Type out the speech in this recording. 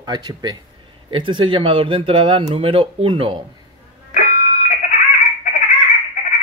HP. Este es el llamador de entrada número 1.